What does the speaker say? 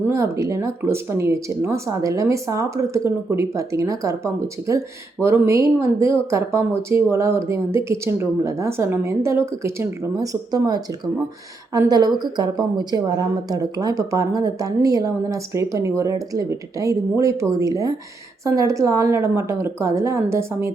அப்படி இல்லைன்னா க்ளோஸ் பண்ணி வச்சிடணும். ஸோ அதெல்லாமே சாப்பிட்றதுக்குன்னு கூடி பார்த்திங்கன்னா கரப்பாம்பூச்சிகள் வரும். மெயின் வந்து கரப்பாம்பூச்சி உலாவுறதே வந்து கிச்சன் ரூமில் தான். ஸோ நம்ம எந்த அளவுக்கு கிச்சன் ரூமை சுத்தமாக வச்சுருக்கோமோ அந்த அளவுக்கு கரப்பாம்பூச்சியை வராமல் தடுக்கலாம். இப்போ பாருங்கள், அந்த தண்ணியெல்லாம் வந்து நான் ஸ்ப்ரே பண்ணி ஒரு இடத்துல விட்டுட்டேன். இது மூளை பகுதியில். ஸோ அந்த இடத்துல ஆள் நடமாட்டம் இருக்கும். அதில் அந்த சமயத்தில்.